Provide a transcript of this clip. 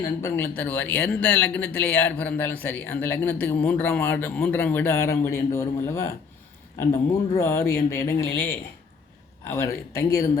நண்பர்களை தருவார். எந்த லக்னத்திலே யார் பிறந்தாலும் சரி, அந்த லக்னத்துக்கு மூன்றாம் வீடு ஆறாம் வீடு என்று வரும் அல்லவா? அந்த 3, 6 என்ற இடங்களிலே அவர் தங்கியிருந்தார்.